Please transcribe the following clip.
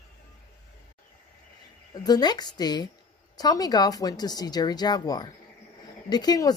The next day, Tommy Goff went to see Jerry Jaguar. The king was